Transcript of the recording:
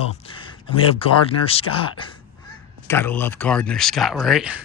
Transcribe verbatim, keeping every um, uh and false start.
And we have Gardner Scott. Gotta love Gardner Scott, right?